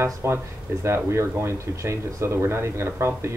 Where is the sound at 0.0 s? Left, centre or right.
Right.